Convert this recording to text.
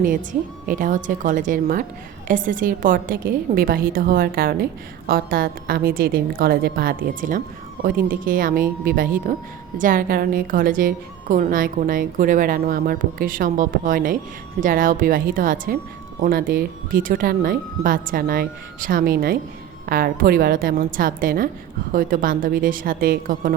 নিয়েছি। এটা হচ্ছে কলেজের মাঠ। এসএসসির পর থেকে বিবাহিত হওয়ার কারণে, অর্থাৎ আমি যেদিন কলেজে পা দিয়েছিলাম ওই দিন থেকে আমি বিবাহিত, যার কারণে কলেজের কোনায় কোনায় ঘুরে বেড়ানো আমার পক্ষে সম্ভব হয় নাই। যারা অবিবাহিত আছেন ওনাদের পিছুটান নাই, বাচ্চা নাই, স্বামী নাই, আর পরিবারও তেমন চাপ দেয় না। হয়তো বান্ধবীদের সাথে কখনো।